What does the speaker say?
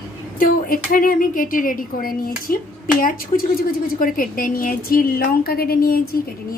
তো এখানে আমি কেটে রেডি করে নিয়েছি, পেঁয়াজ কুচি কুচি কুচি কুচি করে কেটে নিয়েছি, লঙ্কা কেটে নিয়েছি।